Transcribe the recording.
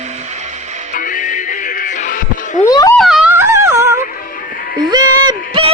Ve